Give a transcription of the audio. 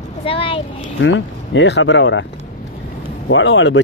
زه وایم. یې خبره وره. واړه واړه.